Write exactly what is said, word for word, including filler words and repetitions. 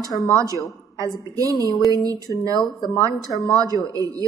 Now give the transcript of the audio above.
Module. At the beginning, we need to know the monitor module is